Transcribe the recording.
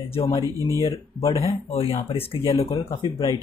जो हमारी इन ईयर बड है और यहाँ पर इसका येलो कलर काफ़ी ब्राइट।